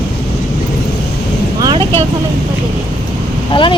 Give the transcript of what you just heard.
ಮಾಡೋ ಕೆಲಸ. ಅಲ್ಲ.